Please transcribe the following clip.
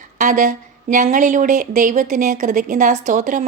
അത് ഞങ്ങളിലൂടെ ദൈവത്തിന് കൃതജ്ഞതാ സ്തോത്രം.